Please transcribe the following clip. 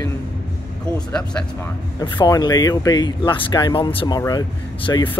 Cause an upset tomorrow. And finally, it'll be last game on tomorrow, so your